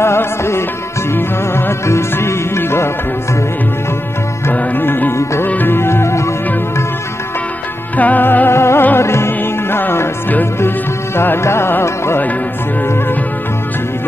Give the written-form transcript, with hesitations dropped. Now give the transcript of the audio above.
Chima tushiga pose kani bori Taring nas kyotus talapayuse.